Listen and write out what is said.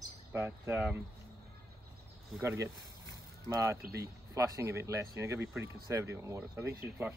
But we've got to get Ma to be flushing a bit less. You know, got to be pretty conservative on water. So I think she's flushed.